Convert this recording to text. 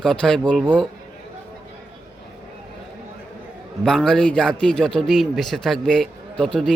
কথাই বলবো, বাঙালি জাতি যতদিন বেঁচে থাকবে ততদিন।